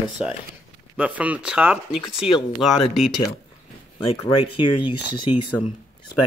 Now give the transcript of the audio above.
This side. But from the top, you can see a lot of detail. Like right here, you can see some specks.